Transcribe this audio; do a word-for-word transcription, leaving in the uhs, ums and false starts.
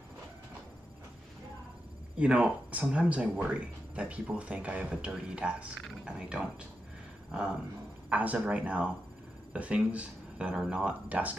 You know, sometimes I worry that people think I have a dirty desk, and I don't. Um, as of right now, the things that are not desk